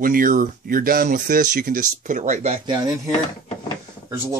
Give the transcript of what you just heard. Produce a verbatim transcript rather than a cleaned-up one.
When you're, you're done with this, you can just put it right back down in here. There's a little